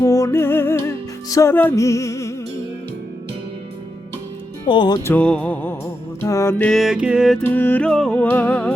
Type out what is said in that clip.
내 사랑이 어쩌다 내게 들어와.